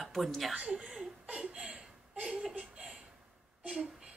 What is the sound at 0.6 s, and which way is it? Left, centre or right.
Speech, right.